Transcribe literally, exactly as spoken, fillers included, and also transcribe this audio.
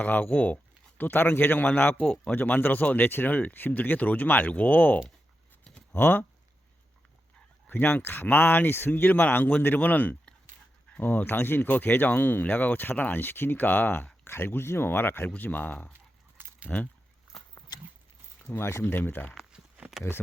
나가고 또 다른 계정 만나갖고 먼저 만들어서 내 채널 힘들게 들어오지 말고, 어? 그냥 가만히 승질만 안 건드리면은 어 당신 그 계정 내가 그 차단 안 시키니까 갈구지 마라, 갈구지 마. 어? 그럼 아시면 됩니다. 여기서.